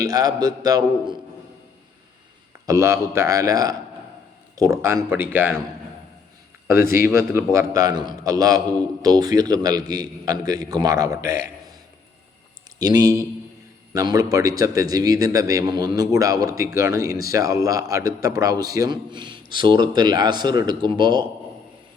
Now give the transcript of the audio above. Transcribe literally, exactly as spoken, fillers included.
അബ്തറു. അള്ളാഹു തആല ഖുർആൻ പഠിക്കാനും അത് ജീവിതത്തിൽ പകർത്താനും അള്ളാഹു തൗഫീഖ് നൽകി അനുഗ്രഹിക്കുമാറാവട്ടെ. ഇനി നമ്മൾ പഠിച്ച തജ്വീദിന്റെ നിയമം ഒന്നും കൂടെ ആവർത്തിക്കുകയാണ്. ഇൻഷാ അള്ളാഹ് അടുത്ത പ്രാവശ്യം സൂറത്തുൽ അസർ എടുക്കുമ്പോൾ.